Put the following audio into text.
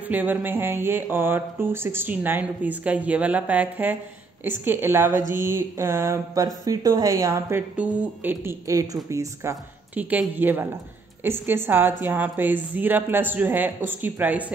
Flavour में है ये और 269 रुपीज़ का ये वाला पैक है। इसके अलावा जी परफिटो है यहाँ पे 288 रुपीज़ का, ठीक है, ये वाला। इसके साथ यहाँ पे ज़ीरा प्लस जो है उसकी प्राइस है।